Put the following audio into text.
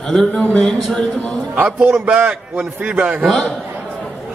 Are there no mains right at the moment? I pulled them back when the feedback happened. What?